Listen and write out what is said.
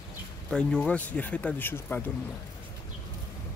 Par ignorance, j'ai fait tas de choses, pardonne-moi.